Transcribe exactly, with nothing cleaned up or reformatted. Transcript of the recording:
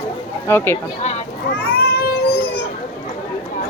ஓகேப்பா.